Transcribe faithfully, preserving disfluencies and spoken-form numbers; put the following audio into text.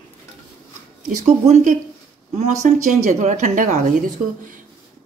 इसको गूंद के, मौसम चेंज है, थोड़ा ठंडक आ गई है, तो इसको।